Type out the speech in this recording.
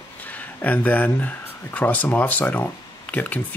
And then I cross them off so I don't get confused.